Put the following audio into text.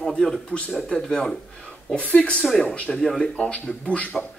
De pousser la tête vers le haut. On fixe les hanches, c'est-à-dire les hanches ne bougent pas.